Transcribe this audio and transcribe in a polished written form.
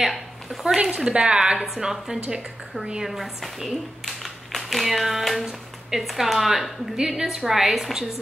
Yeah, according to the bag, it's an authentic Korean recipe. And it's got glutinous rice, which is